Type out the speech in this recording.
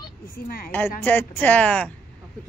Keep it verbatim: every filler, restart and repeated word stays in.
इसी में। अच्छा अच्छा।